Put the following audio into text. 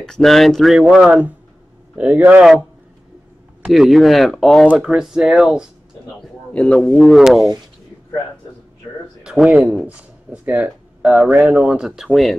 6931. There you go. Dude, you're going to have all the Chris Sales in the world. You craft as a jersey. Twins. This guy, Randall wants a twin.